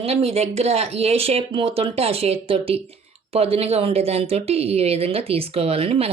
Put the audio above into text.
మీ దగ్గర ఏ షేప్ మూత ఉంటే ఆ షేప్ తోటి పదునుగా ఉండేదాంతో ఈ విధంగా తీసుకోవాలని. మన.